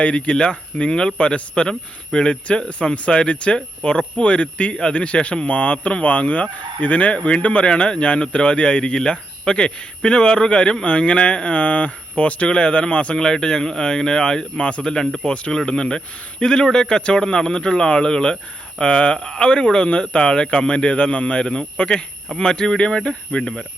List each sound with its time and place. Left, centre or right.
0.0 s speech: left
13.2 s speech: centre
15.0 s speech: centre
15.3 s speech: centre